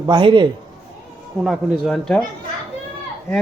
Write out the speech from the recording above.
বাহিরে কোনাকুনি জয়েন্টটা।